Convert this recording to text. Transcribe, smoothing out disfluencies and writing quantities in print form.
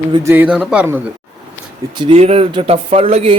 വിജയി എന്നാണ് പറഞ്ഞത്. ഇച്ചിരി ടഫായിട്ടുള്ള ഗെയിം.